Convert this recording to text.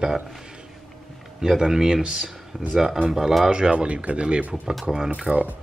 Jedan minus za ambalažu, ja volim kad je lijepo upakovano kao.